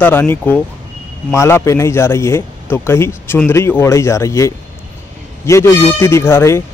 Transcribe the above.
रानी को माला पहनाई जा रही है तो कहीं चुनरी ओढ़ाई जा रही है। ये जो युवती दिखा रही।